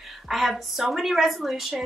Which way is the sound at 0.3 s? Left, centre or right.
Centre.